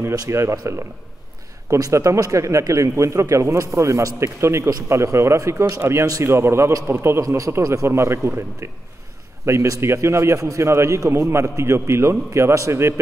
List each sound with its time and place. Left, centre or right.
0.3 s a man's voice: right
6.0 s a man's voice: right
6.3 s a man's voice: right
7.2 s a man's voice: right